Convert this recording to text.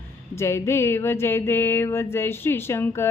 जय देव जय देव जय Shri Shankar.